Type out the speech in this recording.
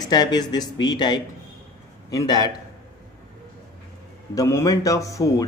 Next type is this B type. In that, the movement of food.